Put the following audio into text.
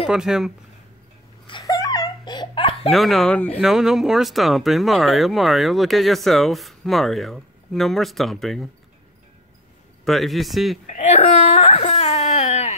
On him. No, no, no, no more stomping. Mario, Mario, look at yourself. Mario, no more stomping. But if you see...